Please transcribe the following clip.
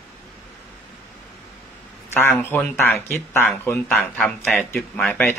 ต่างคนต่างคิดต่างคนต่างทำแต่จุดหมายปลาย